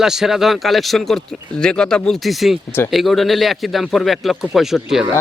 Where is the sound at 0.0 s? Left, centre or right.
Centre.